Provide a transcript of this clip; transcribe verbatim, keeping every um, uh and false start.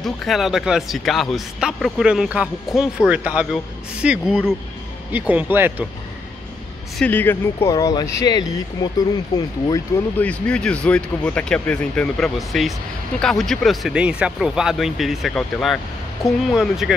Do canal da Classificarros, tá procurando um carro confortável, seguro e completo? Se liga no Corolla G L I com motor um ponto oito, ano dois mil e dezoito, que eu vou estar aqui apresentando pra vocês. Um carro de procedência, aprovado em perícia cautelar, com um ano de garantia.